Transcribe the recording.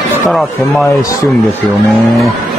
そしたら手前一瞬ですよね。